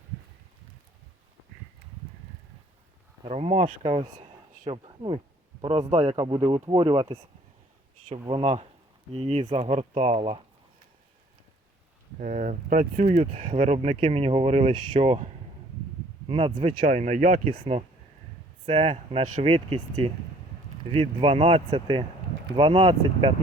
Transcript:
Ромашка ось, щоб, ну, борозда, яка буде утворюватись, щоб вона її загортала. Працюють, виробники мені говорили, що надзвичайно якісно. Це на швидкісті від 12, 12, 15.